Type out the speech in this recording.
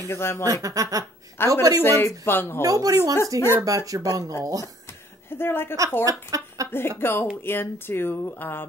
Because I'm like, I'm going to say bungholes. Nobody wants to hear about your bunghole. They're like a cork that go into